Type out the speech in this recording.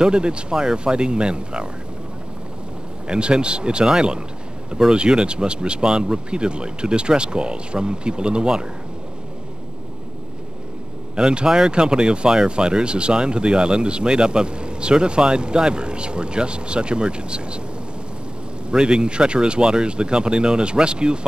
So did its firefighting manpower. And since it's an island, the borough's units must respond repeatedly to distress calls from people in the water. An entire company of firefighters assigned to the island is made up of certified divers for just such emergencies. Braving treacherous waters, the company known as Rescue